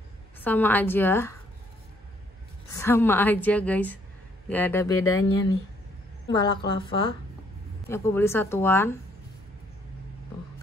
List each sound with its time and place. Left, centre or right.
0.4 s a woman's voice: centre
2.7 s a woman's voice: centre
5.0 s speech: left
6.2 s a woman's voice: centre